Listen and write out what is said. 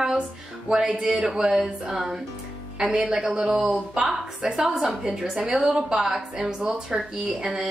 House. What I did was I made like a little box. I saw this on Pinterest. I made a little box and it was a little turkey, and then